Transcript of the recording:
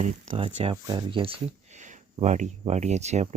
તો આજે આપણે આવી ગયા છીએ વાડીએ છે આપણે.